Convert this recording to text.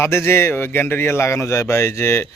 ছাদে যে গ্যান্ডারিয়া লাগানো যায় বা এই যে